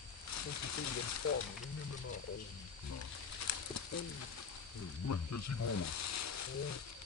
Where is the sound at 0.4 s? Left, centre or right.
Left.